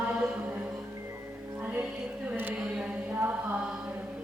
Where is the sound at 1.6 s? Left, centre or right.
Right.